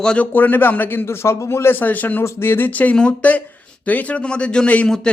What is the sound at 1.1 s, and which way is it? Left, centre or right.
Speech, left.